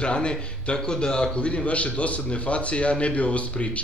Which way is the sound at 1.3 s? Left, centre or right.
Left.